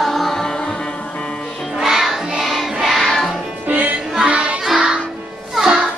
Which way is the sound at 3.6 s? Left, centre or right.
Right.